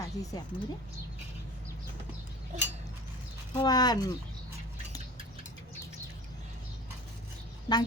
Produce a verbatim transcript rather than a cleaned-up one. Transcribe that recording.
สิแสบมือเด้ เพราะว่า นาง